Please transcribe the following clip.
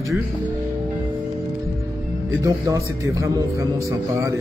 Et donc, non, c'était vraiment, vraiment sympa. Les